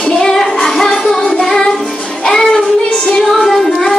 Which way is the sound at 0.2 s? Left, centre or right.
Centre.